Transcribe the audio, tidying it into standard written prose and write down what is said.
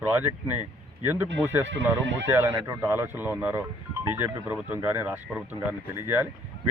ప్రాజెక్ట్ని ఎందుకు మూసేస్తున్నారు, మూసేయాలనేటువంటి ఆలోచనలో ఉన్నారో బీజేపీ ప్రభుత్వం కానీ రాష్ట్ర ప్రభుత్వం కానీ తెలియజేయాలి.